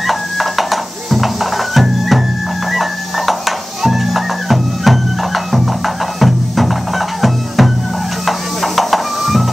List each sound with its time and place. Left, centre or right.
0.0 s music: centre